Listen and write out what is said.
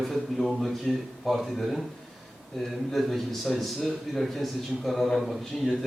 Muhalefet bloğundaki partilerin milletvekili sayısı bir erken seçim kararı almak için yeterli.